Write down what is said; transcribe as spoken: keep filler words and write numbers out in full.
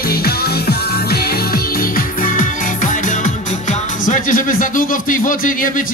Słuchajcie, żeby za długo w tej wodzie nie być.